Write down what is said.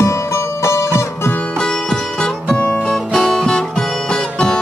(no speech)